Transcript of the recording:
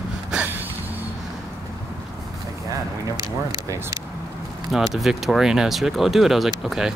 Again, we never were in the basement. No, at the Victorian house. You're like, oh, do it. I was like, okay.